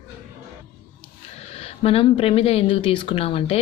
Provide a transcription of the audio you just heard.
మనం ప్రమిద ఎందుకు తీసుకున్నామంటే